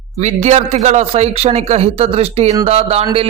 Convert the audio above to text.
ವಿದ್ಯಾರ್ಥಿಗಳ ಶೈಕ್ಷಣಿಕ ಹಿತದೃಷ್ಟಿಯಿಂದ ದಾಂಡೇಲಿ.